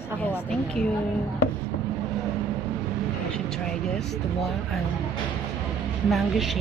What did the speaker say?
Yes, thank you. I should try this. The one mango shake.